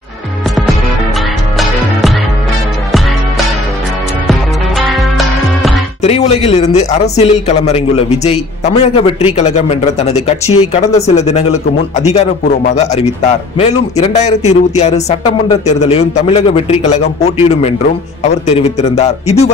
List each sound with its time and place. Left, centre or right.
1.6 s music: centre
4.3 s music: centre
6.0 s a man's voice: left